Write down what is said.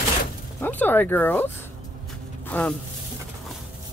I'm sorry, girls.